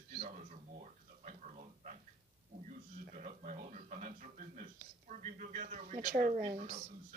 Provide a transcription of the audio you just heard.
Mature rooms.